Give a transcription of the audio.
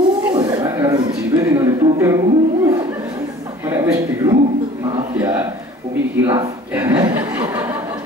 Ya kan karo jiwe tinggal diplutir. Nek wis biru, maaf ya, umi khilaf ya.